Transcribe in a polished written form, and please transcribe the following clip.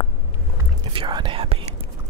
If you're unhappy,